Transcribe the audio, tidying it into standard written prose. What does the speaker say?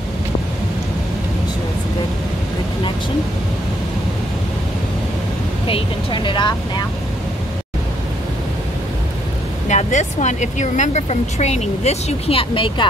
Make sure it's a good connection. Okay, you can turn it off now. Now this one, if you remember from training, this you can't make up.